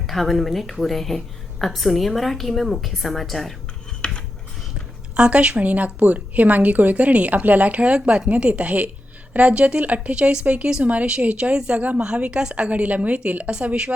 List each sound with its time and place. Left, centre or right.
0.1 s a woman's voice: centre
4.0 s a sound: centre
5.1 s a woman's voice: right
11.8 s a woman's voice: right